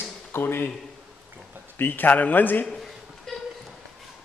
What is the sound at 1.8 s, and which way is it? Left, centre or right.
Speech, left.